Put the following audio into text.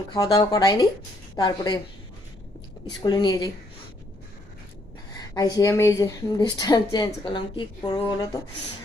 খাওয়া দাওয়া করাইনি, তারপরে স্কুলে নিয়ে যাই। আইসে আমি এই যে ড্রেসটা চেঞ্জ করলাম, কি করবো বলো তো।